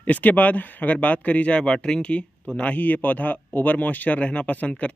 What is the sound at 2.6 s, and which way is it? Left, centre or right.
Speech, left.